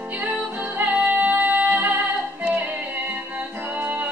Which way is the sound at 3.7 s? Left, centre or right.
Right.